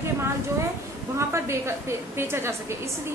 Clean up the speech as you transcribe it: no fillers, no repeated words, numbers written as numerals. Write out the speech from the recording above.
माल जो है वहाँ पर बेचा जा सके। इसलिए।